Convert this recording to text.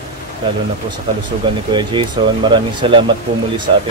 Lalo na po sa kalusugan ni Kuya Jason. Maraming salamat po muli sa ating